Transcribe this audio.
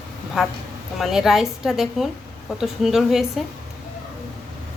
ভাত মানে রাইসটা দেখুন কত সুন্দর হয়েছে।